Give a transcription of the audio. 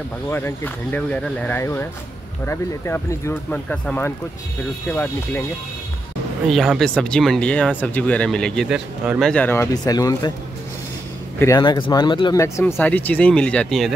भगवा रंग के झंडे वगैरह लहराए हुए हैं। और अभी लेते हैं अपनी ज़रूरतमंद का सामान कुछ, फिर उसके बाद निकलेंगे। यहाँ पे सब्जी मंडी है, यहाँ सब्जी वगैरह मिलेगी इधर। और मैं जा रहा हूँ अभी सैलून पे, किराना का सामान, मतलब मैक्सिमम सारी चीज़ें ही मिल जाती हैं इधर।